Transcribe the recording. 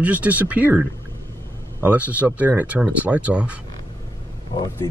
It just disappeared. Unless it's up there and it turned its lights off. Oh, if they